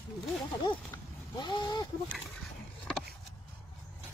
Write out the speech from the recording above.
นี่นะคะเด้อ คือบ่